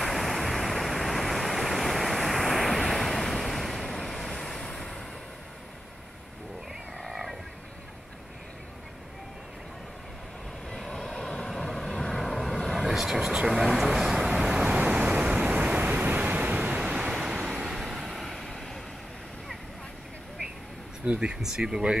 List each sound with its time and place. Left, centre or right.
0.0 s waves: centre
7.0 s vehicle: centre
10.9 s vehicle: centre
14.9 s waves: right
16.3 s vehicle: right; by 18.8 s centre
21.0 s speech: centre
21.4 s speech: centre